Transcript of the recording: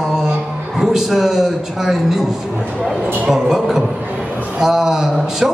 Who's Chinese? Well, welcome. So.